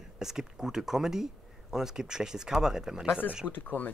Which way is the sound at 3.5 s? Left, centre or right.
Left.